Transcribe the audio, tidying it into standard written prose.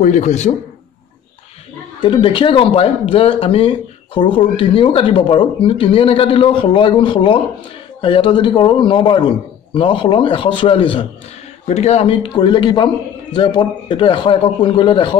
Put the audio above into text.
কৰি দেখুৱাইছোঁ। এইটো দেখিয়ে গম পায় যে আমি সৰু সৰু তিনিও কাটিব পাৰোঁ, কিন্তু তিনিয়ে নাকাটিলেও 16 গুণ 16, ইয়াতে যদি কৰোঁ 9 বাৰ গ'ল, 9 16 144 হয়। গতিকে আমি কৰিলে কি পাম যে ওপৰত এইটো 100 একক পূৰণ কৰিলে 100।